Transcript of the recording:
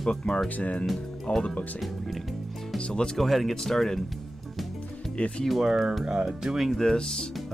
bookmarks in all the books that you're reading. So let's go ahead and get started. If you are doing this